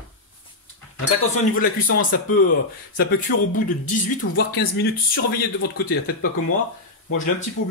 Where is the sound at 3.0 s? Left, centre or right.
Left.